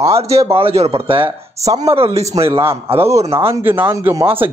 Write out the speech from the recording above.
RJ பாலாஜியோட படத்தை சம்மரில் release பண்ணிடலாம், அதாவது ஒரு 4 மாத.